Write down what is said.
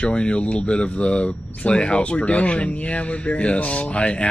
Showing you a little bit of the Playhouse production. Doing. Yeah, we're very involved. I